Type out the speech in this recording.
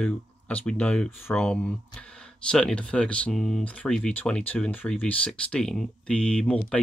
As we know from certainly the Ferguson 3V22 and 3V16, the more